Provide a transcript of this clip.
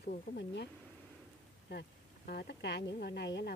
Vườn của mình nhé. Rồi, tất cả những loại này là.